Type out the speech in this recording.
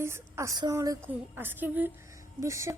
আসসালামু আলাইকুম। আজকে বিশ্বের।